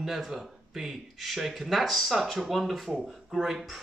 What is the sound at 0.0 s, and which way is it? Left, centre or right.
Speech, centre.